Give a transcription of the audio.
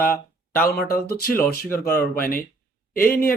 টালমাটাল তো ছিল, অস্বীকার করার উপায় নেই। এই নিয়ে।